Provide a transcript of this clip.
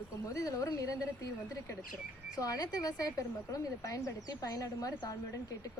கொடுக்கும்போது இதில் ஒரு நிரந்தர தீர்வு வந்துட்டு கிடைச்சிரும். ஸோ அனைத்து விவசாய பெருமக்களும் இதை பயன்படுத்தி பயனடுமாறு தாழ்மையுடன் கேட்டுக்கொள்கிறேன்.